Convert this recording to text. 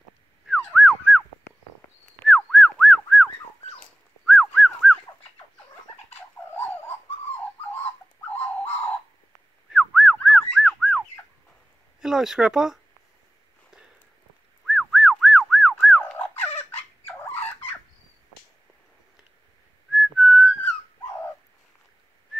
Hello, Scrapper.